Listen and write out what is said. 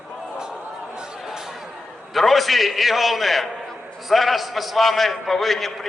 Друзі, і головне, зараз ми з вами повинні.